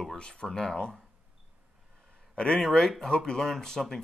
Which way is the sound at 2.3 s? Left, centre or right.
Left.